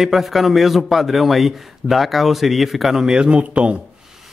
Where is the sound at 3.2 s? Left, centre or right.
Right.